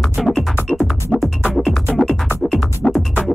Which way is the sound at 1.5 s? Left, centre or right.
Centre.